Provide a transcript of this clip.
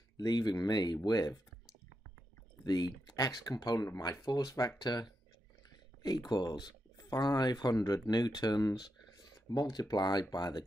Leaving me with the x component of my force vector equals 500 newtons multiplied by the